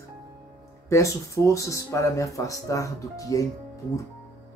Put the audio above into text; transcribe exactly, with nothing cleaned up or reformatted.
Peço forças para me afastar do que é impuro.